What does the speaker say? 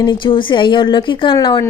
చూసి అయ్యో లౌకికంలో ఉన్న.